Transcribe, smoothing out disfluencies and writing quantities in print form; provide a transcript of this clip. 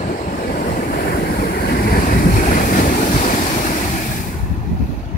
(no speech)